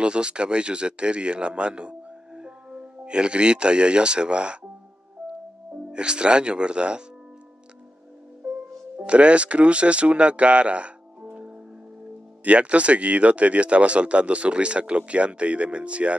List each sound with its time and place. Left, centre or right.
0.0 s a man's voice: centre
5.9 s speech: centre
8.9 s speech: right